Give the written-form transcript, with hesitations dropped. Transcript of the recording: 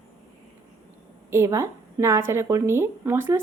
এবার নাড়াচাড়া করে নিয়ে মশলার।